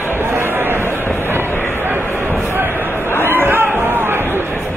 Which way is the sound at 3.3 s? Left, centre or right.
Right.